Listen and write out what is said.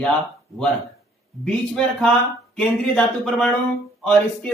या वर्ग। बीच में रखा केंद्रीय धातु परमाणु और इसके